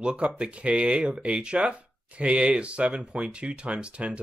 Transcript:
Look up the Ka of HF. Ka is 7.2 times 10 to